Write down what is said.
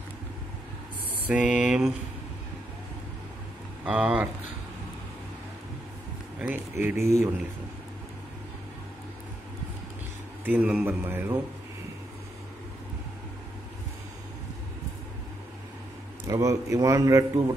Same arc है, AD भनेर लेख्यौँ। 3 नम्बरमा हेरौँ। अब 1 र 2।